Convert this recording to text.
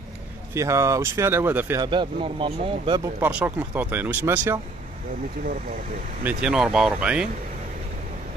فيها واش فيها العواده؟ فيها باب normalement، باب و pare-chocs محطوطين. واش ماشية؟ 244. 244.